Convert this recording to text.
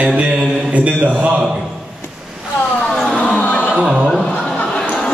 And then the hug. Oh.